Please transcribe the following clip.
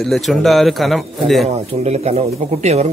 അല്ലേ? ചുണ്ട ഒരു കനം അല്ലേ? ചുണ്ടിൽ കനം. ഇപ്പൊ കുട്ടിയെ വെറും.